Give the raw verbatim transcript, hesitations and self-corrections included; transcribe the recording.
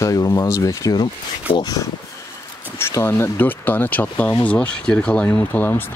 Yorumlarınızı bekliyorum. Of. üç tane, dört tane çatlağımız var. Geri kalan yumurtalarımız.